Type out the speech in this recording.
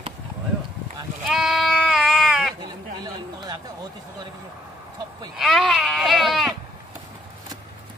भयो। हो, त्यसो गरेपछि सबै।